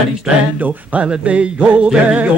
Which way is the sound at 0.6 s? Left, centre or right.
Right.